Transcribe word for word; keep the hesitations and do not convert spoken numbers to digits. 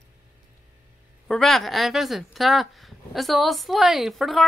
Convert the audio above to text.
We're back and I fixed it. Ta-da! It's a little sleigh for the car.